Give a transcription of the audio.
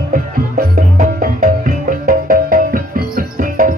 (no speech)